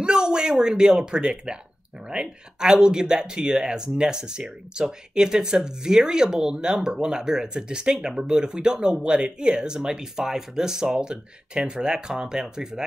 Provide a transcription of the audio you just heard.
No way we're going to be able to predict that. All right, I will give that to you as necessary. So if it's a variable number, well, not variable, it's a distinct number, but if we don't know what it is, it might be 5 for this salt and 10 for that compound, 3 for that.